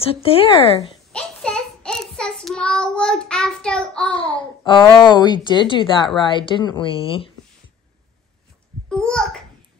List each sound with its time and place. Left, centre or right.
0.1 s speech: centre
1.1 s child singing: centre
4.4 s a woman's voice: centre
8.8 s a child's voice: centre